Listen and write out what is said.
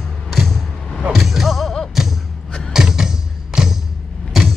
Oh, shit. Oh.